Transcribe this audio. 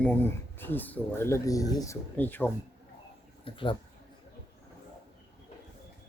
มุมที่สวยและดีที่สุดให้ชม นะครับ